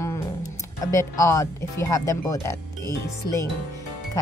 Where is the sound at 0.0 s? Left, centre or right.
Centre.